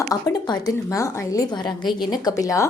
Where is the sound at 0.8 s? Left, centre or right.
Left.